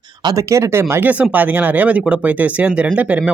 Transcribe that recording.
அதை கேட்டுட்டு மகேஷும் பார்த்தீங்கன்னா ரேவதி கூட போயிட்டு சேர்ந்து ரெண்டு பேருமே.